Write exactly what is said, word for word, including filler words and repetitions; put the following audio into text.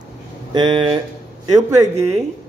É, eu peguei.